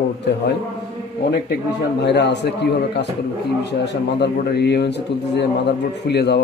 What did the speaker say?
করতে হয়। অনেক টেকনিশিয়ান ভাইরা আছে, কিভাবে কাজ করবে কি বিষয় আসে, মাদারবোর্ডের ইএমএমসি তুলতে যেয়ে মাদারবোর্ড ফুলে যাওয়া।